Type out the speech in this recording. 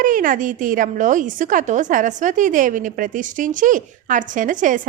నదీ తీరంలో ఇసుకతో సరస్వతీదేవిని ప్రతిష్ఠించి అర్చన చేశారు.